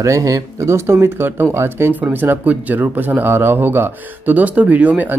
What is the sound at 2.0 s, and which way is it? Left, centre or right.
Speech, right.